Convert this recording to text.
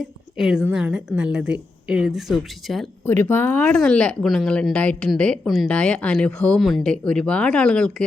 എഴുതുന്നതാണ് നല്ലത്. എഴുതി സൂക്ഷിച്ചാൽ ഒരുപാട് നല്ല ഗുണങ്ങൾ ഉണ്ടായിട്ടുണ്ട്, ഉണ്ടായ അനുഭവമുണ്ട് ഒരുപാട് ആളുകൾക്ക്.